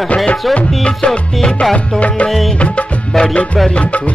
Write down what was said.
है छोटी छोटी बातों में बड़ी बड़ी।